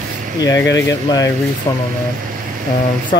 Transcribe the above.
Yeah, I gotta get my refund on that.